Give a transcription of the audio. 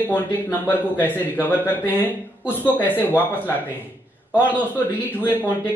Contact number को कैसे recover करते हैं, उसको कैसे वापस लाते हैं और दोस्तों डिलीट हुए कॉन्टैक्ट।